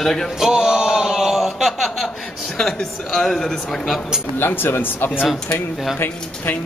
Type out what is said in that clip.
Oh! Scheiße, Alter, das war knapp. Langt's ja, wenn's ab und zu peng, peng, peng.